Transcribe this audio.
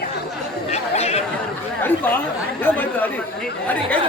அடிப்பா, ஏன் பயப்படுற? அடி அடி, கை.